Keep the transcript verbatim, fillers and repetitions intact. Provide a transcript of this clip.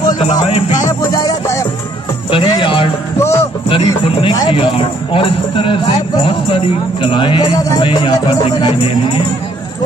कलाएं भी, गायब हो जाएगा, गायब। दरी आर्ट, दरी बुनने की आर्ट और इस तरह से बहुत सारी कलाएं हमें यहाँ पर दिखाई दे रही हैं।